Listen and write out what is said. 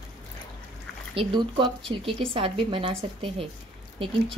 ये दूध को आप छिलके के साथ भी बना सकते हैं, लेकिन।